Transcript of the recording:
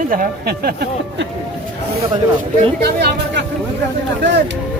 দেখা।